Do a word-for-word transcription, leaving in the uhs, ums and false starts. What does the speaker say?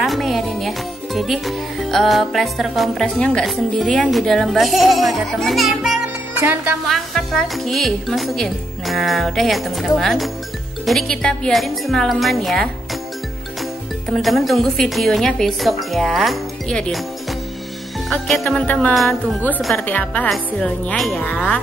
Rame ya Din ya. Jadi uh, plester kompresnya nggak sendirian di dalam baskom, ada temennya. Jangan kamu angkat lagi, masukin. Nah udah ya teman-teman. Jadi kita biarin semalaman ya. Teman-teman tunggu videonya besok ya. Iya Din. Oke teman-teman, tunggu seperti apa hasilnya ya.